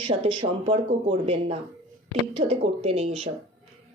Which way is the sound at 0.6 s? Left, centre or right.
Right.